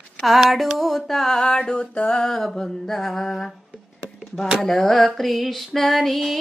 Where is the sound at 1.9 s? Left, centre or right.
Left.